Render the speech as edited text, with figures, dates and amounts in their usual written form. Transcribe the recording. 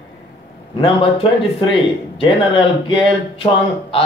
Number 23, General Gel Chong.